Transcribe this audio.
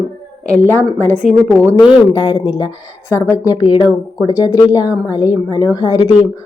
എല്ലാം മനസ്സിൽ നിന്ന് പോകുന്നേ ഉണ്ടായിരുന്നില്ല. സർവജ്ഞ പീഠവും കുടജാദ്രിയിലെ ആ മലയും മനോഹാരിതയും.